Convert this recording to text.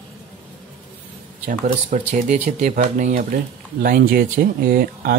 જ્યાં પરસ્પર છેદે છે તે ભાગને અહીં આપણે લાઈન જે છે એ આ.